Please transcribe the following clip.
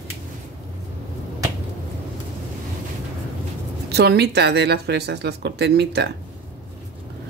Son mitad de las fresas, las corté en mitad.